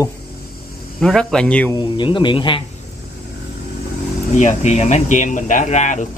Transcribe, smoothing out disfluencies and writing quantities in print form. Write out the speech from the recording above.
Nó rất là nhiều những cái miệng hang. Bây giờ thì mấy anh chị em mình đã ra được.